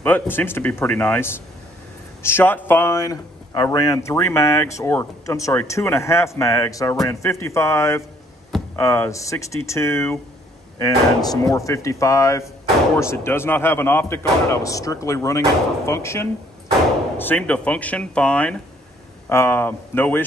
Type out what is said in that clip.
But seems to be pretty nice. Shot fine. I ran three mags, or I'm sorry, 2.5 mags. I ran 55, 62, and some more 55. Of course, it does not have an optic on it. I was strictly running it for function. Seemed to function fine. No